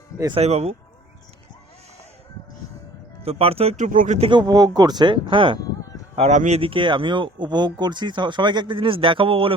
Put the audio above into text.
SI বাবু। তো পার্থ একটু প্রকৃতিকে উপভোগ করছে, হ্যাঁ, আর আমি এদিকে আমিও উপভোগ করছি। সবাইকে একটা জিনিস দেখাবো বলে।